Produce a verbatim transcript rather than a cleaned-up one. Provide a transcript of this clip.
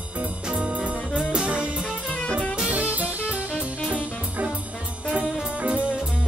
(no speech)